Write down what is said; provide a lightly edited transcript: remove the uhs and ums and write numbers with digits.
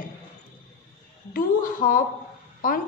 Do hop on.